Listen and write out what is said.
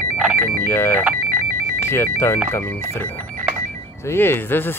You can hear clear tone coming through. So yes, this is